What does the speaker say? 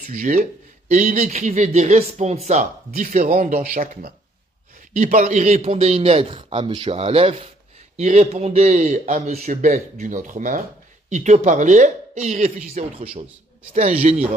Sujet, et il écrivait des responsa différents dans chaque main. Il répondait une lettre à Monsieur Aleph, il répondait à Monsieur Beth d'une autre main, il te parlait et il réfléchissait à autre chose. C'était un génie.